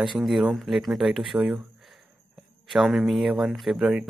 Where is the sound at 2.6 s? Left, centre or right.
Centre.